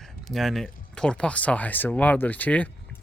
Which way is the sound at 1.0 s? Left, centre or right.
Centre.